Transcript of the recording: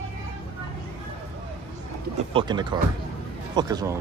Get the fuck in the car. Fuck is wrong?